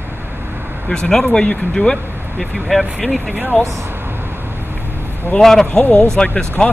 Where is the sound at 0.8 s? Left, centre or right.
Centre.